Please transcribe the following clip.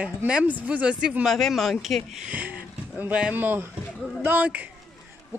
Même vous aussi, vous m'avez manqué. Vraiment. Donc, vous